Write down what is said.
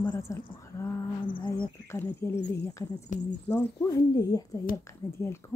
مرة أخرى معايا في القناة ديالي اللي هي قناة ميمي فلوغ، واللي هي حتى هي القناة ديالكم.